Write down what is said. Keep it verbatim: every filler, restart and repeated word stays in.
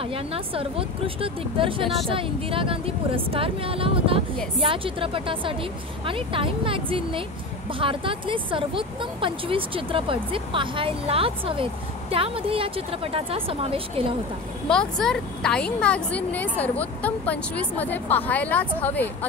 यांना सर्वोत्कृष्ट दिग्दर्शनाचा इंदिरा गांधी पुरस्कार मिळाला होता Yes. या चित्रपटासाठी. आणि टाइम मॅगझिनने भारतातले सर्वोत्तम पंचवीस चित्रपट जे पाहायलाच हवेत त्यामध्ये या चित्रपटाचा समावेश केला होता. मग जर टाइम मॅगझिनने सर्वोत्तम पंचवीस मध्ये पाहायलाच हवे.